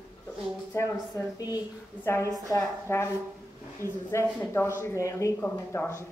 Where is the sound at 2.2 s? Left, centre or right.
Right.